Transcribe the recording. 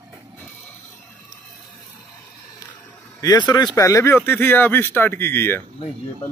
ये सर्विस पहले भी होती थी या अभी स्टार्ट की गई है? नहीं जी, पहले।